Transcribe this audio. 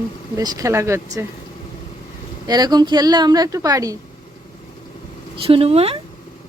বেশ খেলা করছে। এরকম খেললে আমরা একটু পারি। শুনুমা।